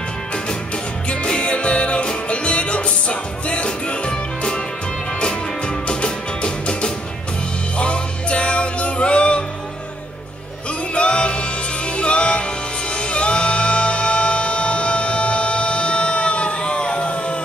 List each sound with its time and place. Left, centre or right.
1.0 s music: left
11.0 s music: left